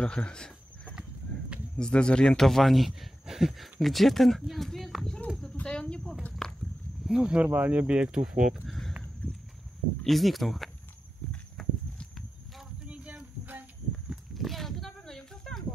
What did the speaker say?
Trochę zdezorientowani. Gdzie ten? Nie no, tu jest jakiś ruch, to tutaj on nie pobiegł. No normalnie biegł tu chłop. I zniknął. No, tu nie idziemy. Nie no, tu na pewno nie, to tam.